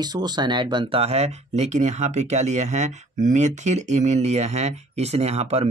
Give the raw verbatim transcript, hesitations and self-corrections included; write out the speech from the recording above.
Isocyanide बनता है, लेकिन यहाँ पे क्या लिए हैं, मेथिल इमीन लिए हैं, इसलिए यहाँ पर।